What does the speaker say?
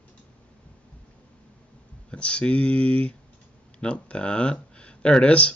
Let's see. Nope, that. There it is.